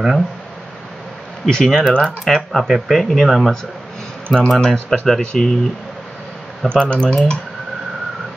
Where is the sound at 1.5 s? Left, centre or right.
Centre.